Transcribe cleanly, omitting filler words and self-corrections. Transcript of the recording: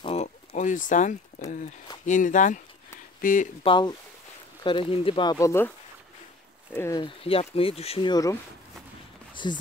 O yüzden yeniden bir bal, kara hindiba balı yapmayı düşünüyorum. Siz